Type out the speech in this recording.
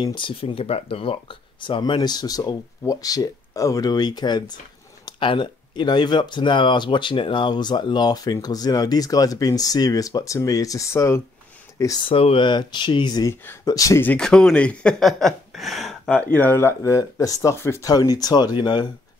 To think about The Rock. So I managed to sort of watch it over the weekend. And, you know, even up to now, I was watching it and I was like laughing because, you know, these guys are being serious, but to me, it's just so, cheesy, not cheesy, corny. You know, like the stuff with Tony Todd, you know.